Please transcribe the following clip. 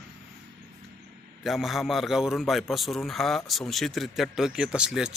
त्या महामार्गावरून बायपासवरून हा संशयितरित्या ट्रक येत असल्याची.